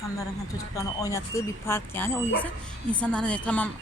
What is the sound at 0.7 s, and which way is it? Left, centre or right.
Speech, centre.